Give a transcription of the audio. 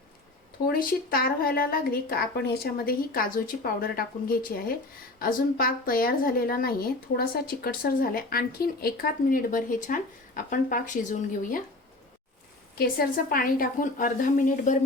थोडीशी तार व्हायला लागली का आपण याच्यामध्ये ही काजूची पावडर टाकून घ्यायची आहे. अजून पाक तयार झालेला नाहीये, थोडासा चिकटसर झालाय. आणखीन एखाद मिनिटभर हे छान आपण पाक शिजवून घेऊया. केसरचं पाणी टाकून अर्धा मिनिटभर.